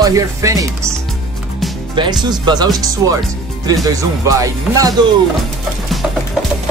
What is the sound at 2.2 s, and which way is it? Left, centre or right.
Speech, centre.